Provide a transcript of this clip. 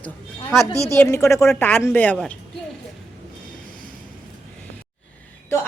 হাত দিয়ে দিয়ে এমনি করে করে টানবে আবার। তো।